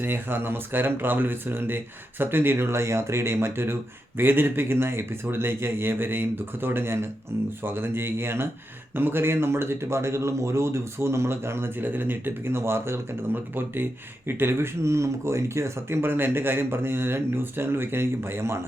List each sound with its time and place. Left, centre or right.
0.0 s a man's voice: right